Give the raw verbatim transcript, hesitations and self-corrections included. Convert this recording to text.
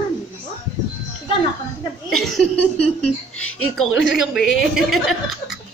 Ikaw na ko na sa gabi. Ikaw lang sa gabi.